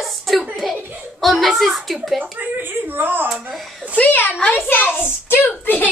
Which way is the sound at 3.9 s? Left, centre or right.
Left.